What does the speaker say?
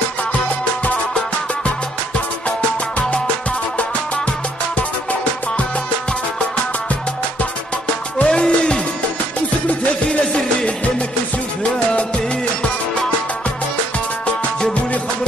وسكنتها في راس الريح، أنا كنشوفها طيح. جابوا لي خبر.